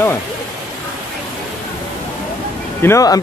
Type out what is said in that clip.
You know, I'm